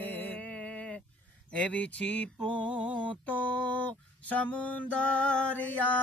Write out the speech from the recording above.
એવી છીપું તો સમુંદરિયા.